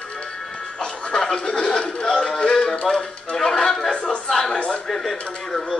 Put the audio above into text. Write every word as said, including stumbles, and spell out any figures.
Oh crap. Uh, they're both You don't have missiles, Silas! One good hit from either will.